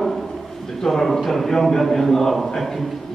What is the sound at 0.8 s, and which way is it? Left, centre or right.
A man's voice, centre.